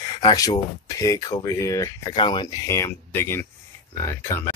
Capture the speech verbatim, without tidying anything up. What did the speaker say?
Actual pick over here. I kinda went ham digging, and I kinda messed.